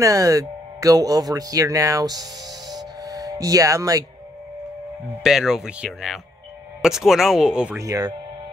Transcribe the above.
Gonna go over here now. Yeah, I'm like better over here now. What's going on over here?